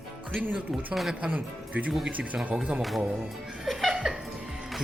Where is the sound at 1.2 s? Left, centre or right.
Right.